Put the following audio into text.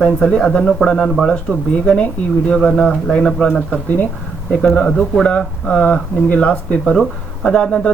ಸೈನ್ಸಲ್ಲಿ. ಅದನ್ನು ಕೂಡ ನಾನು ಭಾಳಷ್ಟು ಬೇಗನೆ ಈ ವಿಡಿಯೋಗಳನ್ನು, ಲೈನಪ್ಗಳನ್ನು ತರ್ತೀನಿ. ಯಾಕಂದರೆ ಅದು ಕೂಡ ನಿಮಗೆ ಲಾಸ್ಟ್ ಪೇಪರು. ಅದಾದ ನಂತರ.